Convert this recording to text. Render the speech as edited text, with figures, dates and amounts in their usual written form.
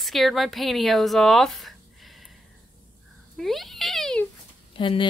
Scared my pantyhose off. And